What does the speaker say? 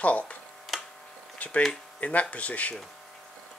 Top to be in that position.